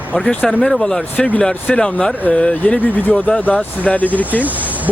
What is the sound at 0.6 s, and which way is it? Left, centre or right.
Speech, centre.